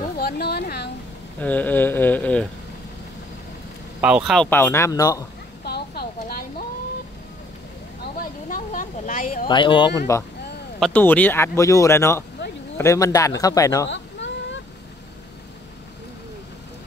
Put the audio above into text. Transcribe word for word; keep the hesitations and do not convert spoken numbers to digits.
บ่อนนอนห่าง เออเออเออเออเป่าเข้าเป่าน้ำเนาะ เป่าเข้าก็ไล่หมดเอาไว้อยู่หน้าเฮือนก็ไล่ออก ไหลออกมันบ่ เออ ประตูนี่อัดบ่อยู่แล้วเนาะ บ่อยู่ ก็เลยมันดันเข้าไปเนาะ ออกมา